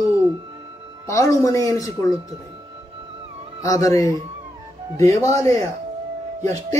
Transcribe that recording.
ಪಾಳು ಮನೆ ಎನಿಸಿಕೊಳ್ಳುತ್ತದೆ. ಆದರೆ ದೇವಾಲಯ ಎಷ್ಟೇ.